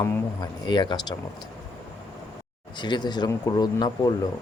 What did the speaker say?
হয়নি এই আকাশটার মধ্যে। সিঁড়িতে সেরকম রোদ না পড়লেও।